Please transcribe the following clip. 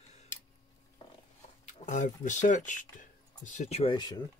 I've researched the situation.